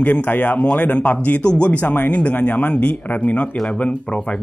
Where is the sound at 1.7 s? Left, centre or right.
Left.